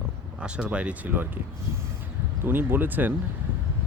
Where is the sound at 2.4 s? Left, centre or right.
Right.